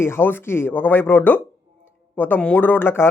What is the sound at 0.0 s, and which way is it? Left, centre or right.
A man's voice, left.